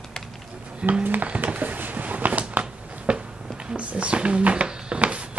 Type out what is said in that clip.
And what's this one?